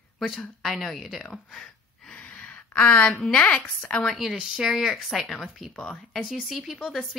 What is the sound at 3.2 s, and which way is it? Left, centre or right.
Speech, centre.